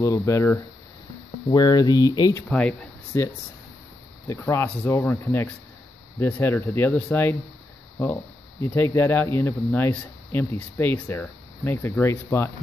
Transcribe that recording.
A little better where the H pipe sits that crosses over and connects this header to the other side. Well, you take that out, you end up with a nice empty space there. Makes a great spot.